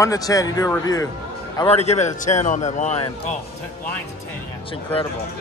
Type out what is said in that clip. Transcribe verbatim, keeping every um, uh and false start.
One to ten, you do a review. I've already given it a ten on that line. Oh, line's a ten, yeah. It's incredible.